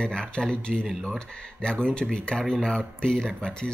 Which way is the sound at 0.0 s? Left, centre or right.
Centre.